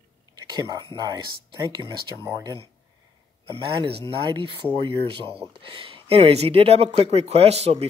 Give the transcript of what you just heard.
It came out nice. Thank you, Mr. Morgan. The man is 94 years old. Anyways, he did have a quick request, so